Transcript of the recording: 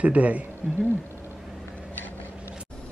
Today.